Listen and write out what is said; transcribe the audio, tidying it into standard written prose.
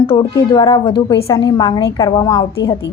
ટોળકી દ્વારા વધુ પૈસાની માંગણી કરવામાં આવતી હતી.